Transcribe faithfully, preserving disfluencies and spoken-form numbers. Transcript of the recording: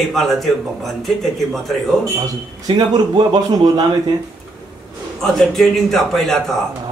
मलाई त्यो भन्थे, त्यति मात्रै हो। हजुर, सिङ्गापुर बुवा बस्नुभयो लामै त्यहाँ? अन्त ट्रेनिङ त पहिला त।